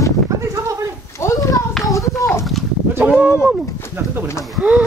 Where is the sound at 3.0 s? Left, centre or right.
Right.